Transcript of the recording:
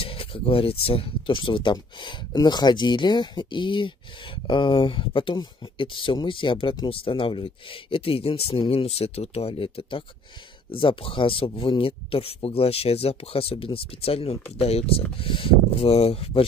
Как говорится, то, что вы там находили, и потом это все мыть и обратно устанавливать. Это единственный минус этого туалета. Так, запаха особого нет, торф поглощает запах, особенно специально он продается в больших.